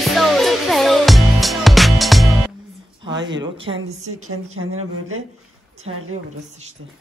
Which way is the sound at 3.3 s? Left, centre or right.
Centre.